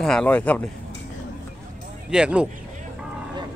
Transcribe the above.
500ครับนี่ แยกลูก